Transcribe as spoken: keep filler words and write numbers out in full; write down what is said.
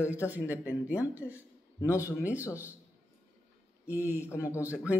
Periodistas independientes, no sumisos, y como consecuencia.